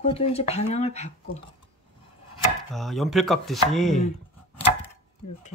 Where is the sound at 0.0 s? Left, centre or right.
Centre.